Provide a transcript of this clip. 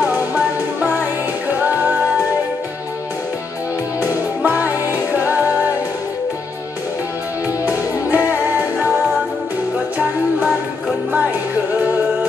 มันไม่เคย ไม่เคย แน่นอนก็ฉันมันคนไม่เคย